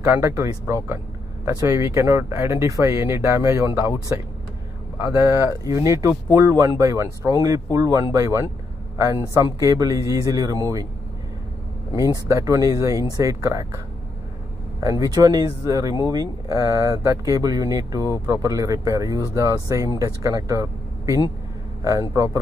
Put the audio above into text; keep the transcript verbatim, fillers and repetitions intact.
Conductor is broken. That's why we cannot identify any damage on the outside. Uh, the, you need to pull one by one, strongly pull one by one, and some cable is easily removing. Means that one is an inside crack. And which one is uh, removing, uh, that cable you need to properly repair. Use the same Dutch connector pin and properly.